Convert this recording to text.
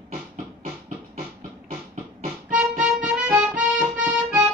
(no speech)